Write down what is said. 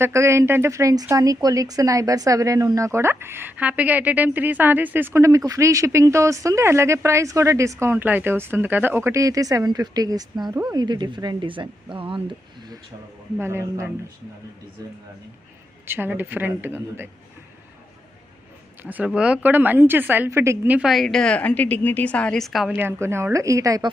చక్కగా ఏంటంటే ఫ్రెండ్స్ కానీ, కొలీగ్స్, నైబర్స్ ఎవరైనా ఉన్నా కూడా హ్యాపీగా at a time three saris తీసుకుంటే మీకు ఫ్రీ షిప్పింగ్తో వస్తుంది. అలాగే ప్రైస్ కూడా డిస్కౌంట్లో అయితే వస్తుంది కదా. ఒకటి అయితే 750కి ఇస్తున్నారు. ఇది డిఫరెంట్ డిజైన్ బాగుంది. ఇది చాలా బాగుంది. భలే ఉందండి. కాంబినేషన్ కానీ, డిజైన్ కానీ. చాలా డిఫరెంట్గా ఉంది అసలు. వర్క్ కూడా మంచి సెల్ఫ్ డిగ్నిఫైడ్, అంటే డిగ్నిటీ సారీస్ కావాలి అనుకునే వాళ్ళు ఈ టైప్ ఆఫ్.